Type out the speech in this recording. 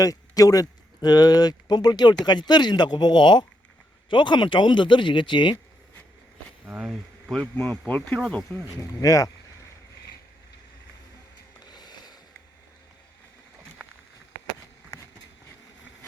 겨울에 봄벌 겨울 때까지 떨어진다고 보고 조금하면 조금 더 떨어지겠지. 아이, 볼 필요도 없네. 예.